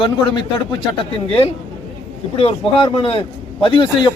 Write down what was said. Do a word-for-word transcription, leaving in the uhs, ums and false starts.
வன்கொடுமை தடுப்பு சட்டத்தின் கீழ் இப்படி ஒரு புகார் மனு பதிவு செய்ய.